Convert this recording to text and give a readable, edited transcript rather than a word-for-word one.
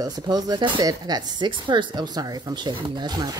So suppose, like I said, I got 6 purses. Oh, sorry if I'm shaking you guys. My